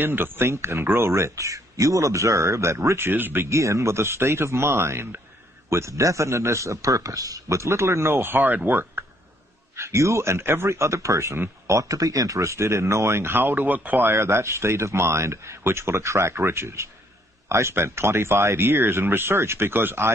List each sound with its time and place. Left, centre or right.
0.0 s a man's voice: right
3.1 s speech: right
3.4 s a man's voice: right
5.7 s a man's voice: right
9.8 s a man's voice: right
14.1 s a man's voice: right